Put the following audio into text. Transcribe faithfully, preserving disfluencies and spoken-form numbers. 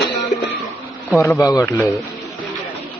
కూరలు బాగోట్లేదు.